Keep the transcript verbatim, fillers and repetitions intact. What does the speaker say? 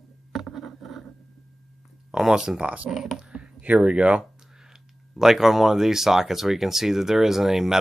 Almost impossible. Here we go. Like on one of these sockets where you can see that there isn't any metal.